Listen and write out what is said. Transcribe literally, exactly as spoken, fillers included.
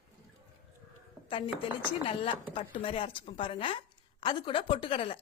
தண்ணி தெளித்து நல்லா பட்டு மாதிரி அரைச்சிப்போம் பாருங்கள். அது கூட பொட்டுக்கடலை.